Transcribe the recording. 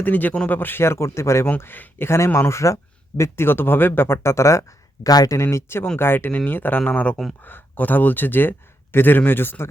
তিনি যে কোনো ব্যাপার শেয়ার করতে পারে এবং এখানে মানুষরা ব্যক্তিগতভাবে ব্যাপারটা তারা গায়ে টেনে নিচ্ছে এবং গায়ে টেনে নিয়ে তারা নানা রকম কথা বলছে যে বেদের মেয়ে জ্যোৎস্না।